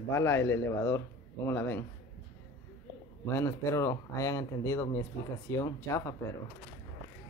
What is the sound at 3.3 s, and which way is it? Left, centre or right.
Speech, centre.